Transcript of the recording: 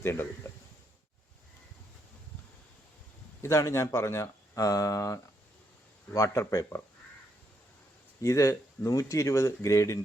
വരുത്തേണ്ടതുണ്ട്. ഇതാണ് ഞാൻ പറഞ്ഞ വാട്ടർ പേപ്പർ. ഇത് 120 ഗ്രേഡിന്റെ.